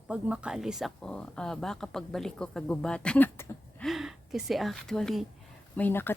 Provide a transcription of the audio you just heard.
Pag makaalis ako, baka pagbalik ko kagubatan na to. Kasi actually, may